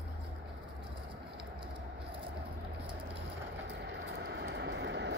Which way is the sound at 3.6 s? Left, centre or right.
Right.